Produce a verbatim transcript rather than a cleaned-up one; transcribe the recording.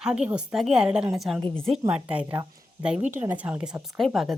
ಹಾಗೆ ಹೊಸದಾಗಿ ಯಾರೆಲ್ಲ ನನ್ನ ಚಾನಲ್ಗೆ ವಿಸಿಟ್ ಮಾಡ್ತಾ ಇದ್ದೀರಾ, ದಯವಿಟ್ಟು ನನ್ನ ಚಾನಲ್ಗೆ ಸಬ್ಸ್ಕ್ರೈಬ್ ಆಗೋದು.